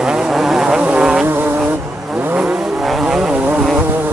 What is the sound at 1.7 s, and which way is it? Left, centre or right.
Vehicle, right.